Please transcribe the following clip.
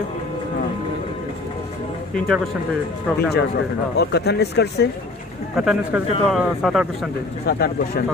हाँ। 3-4 क्वेश्चन थे। 3-4 क्वेश्चन। और कथन निष्कर्ष से? कथन निष्कर्ष के तो 7-8 क्वेश्चन थे। 7-8 क्वेश्चन।